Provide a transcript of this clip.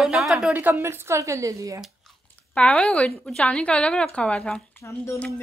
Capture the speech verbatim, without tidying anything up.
दोनों कटोरी का मिक्स करके ले लिया। पागल हो गई, चांदी का अलग रखा हुआ था। हम दोनों।